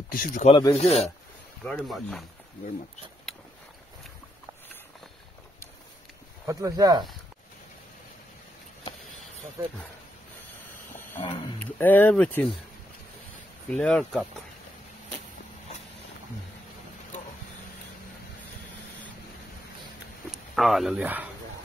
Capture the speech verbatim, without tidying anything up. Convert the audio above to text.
Tissue khala bench. Very much. Very much. Everything clear cut. Hallelujah.